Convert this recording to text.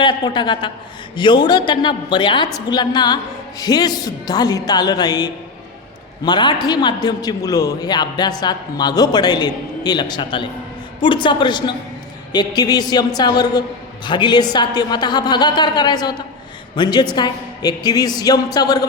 सगळ्यात मोठा घातांक. एवढं त्यांना बऱ्याच मुलांना हे सुद्धा लिहिता आलं नाही. मराठी माध्यमची मुलं हे अभ्यासात मागं पडायलेत हे लक्षात आले. पुढचा प्रश्न, 21 यमचा वर्ग भागिले 7 यम. आता हा भागाकार करायचा होता, म्हणजेच काय, 21 यमचा वर्ग.